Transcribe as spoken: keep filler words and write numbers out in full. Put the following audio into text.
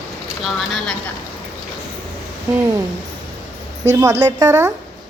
లోన లంక. ఉమ్. మీరు మొదలెట్టారా?